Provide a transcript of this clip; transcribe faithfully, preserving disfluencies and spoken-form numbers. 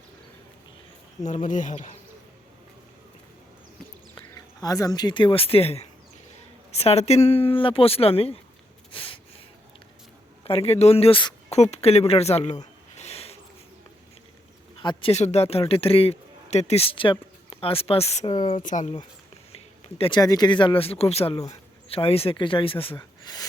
नर्मदे हर. आज आमची इथे वस्ती आहे. साडेतीनला पोचलो आम्ही, कारण की दोन दिवस खूप किलोमीटर चाललो. आजचे सुद्धा थर्टी थ्री तेहतीसच्या आसपास अ, चाललो. पण त्याच्या आधी किती चाललो असेल? खूप चाललो, चाळीस एक्केचाळीस असं.